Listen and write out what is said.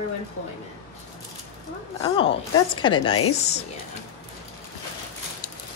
Employment. Oh, that's kind of nice. Yeah.